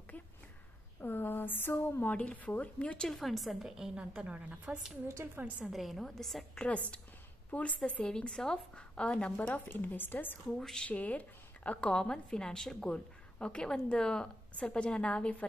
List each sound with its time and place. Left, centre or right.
1.0 s speech: left
2.1 s a woman's voice: left
3.1 s a woman's voice: centre; by 4.8 s right
5.2 s a woman's voice: right
5.7 s a woman's voice: centre
6.6 s a woman's voice: left
8.0 s a woman's voice: centre
9.7 s a woman's voice: left
10.6 s speech: centre
10.9 s a woman's voice: left